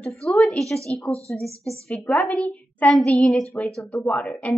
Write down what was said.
The fluid is just equals to the specific gravity times the unit weight of the water. And